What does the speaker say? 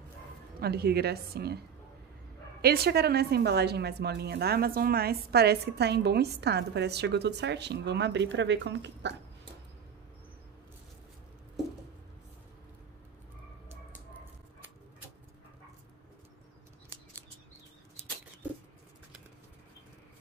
Olha que gracinha. Eles chegaram nessa embalagem mais molinha da Amazon, mas parece que tá em bom estado, parece que chegou tudo certinho. Vamos abrir pra ver como que tá.